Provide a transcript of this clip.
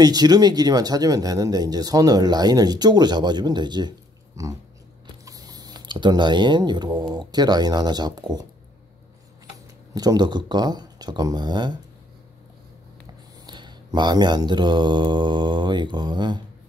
이 지름의 길이만 찾으면 되는데 이제 선을 라인을 이쪽으로 잡아주면 되지. 어떤 라인? 요렇게 라인 하나 잡고 좀 더 그을까? 잠깐만. 마음에 안 들어 이거.